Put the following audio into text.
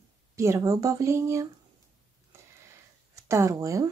Первое убавление, второе.